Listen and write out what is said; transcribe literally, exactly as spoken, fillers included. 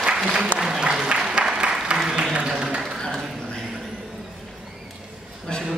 त्यसै कारण मैले हार्दिक बधाई भने। म।